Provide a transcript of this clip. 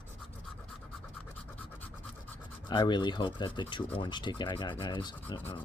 I really hope that the 2 orange ticket I got, guys. Uh-oh.